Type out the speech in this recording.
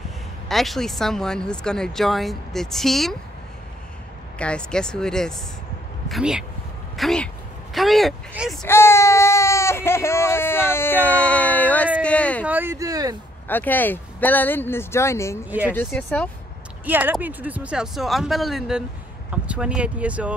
Actually, someone who's gonna join the team. Guys, guess who it is? Come here, come here, come here. It's me! Hey! What's up, guys? What's good? How are you doing? Okay, Bella Linden is joining. Yes. Introduce yourself. Yeah, let me introduce myself. So I'm Bella Linden. I'm 28 years old.